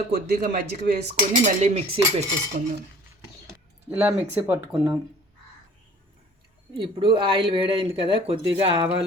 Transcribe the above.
కొద్దిగా మజ్జిగ వేసుకొని మళ్ళీ మిక్సీ పెట్టేసుకుందాం. ఇలా మిక్సీ పట్టుకున్నాం. ఇప్పుడు ఆయిల్ వేడైంది కదా, కొద్దిగా ఆవాలు.